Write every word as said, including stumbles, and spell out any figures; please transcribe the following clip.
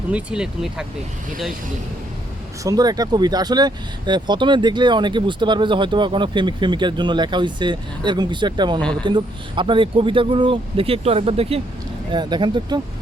তুমি ছিলে তুমি থাকবে, হৃদয় শুধু। সুন্দর একটা কবিতা। আসলে এ, প্রথমে দেখলে অনেকে বুঝতে পারবে যে হয়তো বা কোনো প্রেমিক প্রেমিকার জন্য লেখা হয়েছে, এরকম কিছু একটা মনে হবে, কিন্তু আপনার এই কবিতাগুলো দেখি একটু আরেকবার দেখি, আহ, দেখেন তো একটু।